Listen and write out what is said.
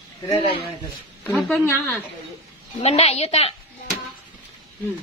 จะได้ไง มันเป็นหยังอ่ะ มันได้อยู่ตะ